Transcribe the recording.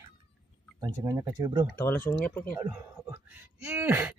Pancingannya kecil, bro. Tahu langsung nyeploknya. Aduh. Ih.